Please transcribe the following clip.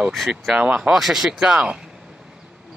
O Chicão, a rocha Chicão.